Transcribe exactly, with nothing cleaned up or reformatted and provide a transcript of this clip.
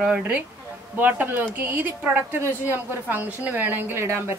Embroidery bottom നോക്കി. ഈ product എന്ന് വെച്ച് കഴിഞ്ഞാൽ നമുക്കൊരു ഫംഗ്ഷന് വേണമെങ്കിൽ ഇടാൻ പറ്റും.